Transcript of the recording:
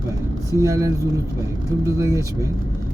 Sinyallerinizi unutmayın. Kırmızıda geçmeyin.